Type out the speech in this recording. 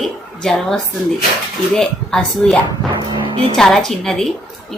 జ్వరం వస్తుంది. ఇదే అసూయ. ఇది చాలా చిన్నది.